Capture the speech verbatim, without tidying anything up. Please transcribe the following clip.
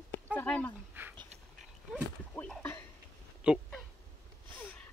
Da reinmachen. Ui. Oh.